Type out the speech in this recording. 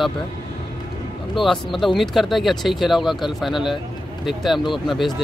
है। हम लोग मतलब उम्मीद करते हैं कि अच्छा ही खेला होगा, कल फाइनल है, देखते हैं हम लोग अपना बेस्ट।